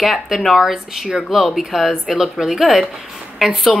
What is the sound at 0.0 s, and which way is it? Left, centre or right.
A woman's voice, centre.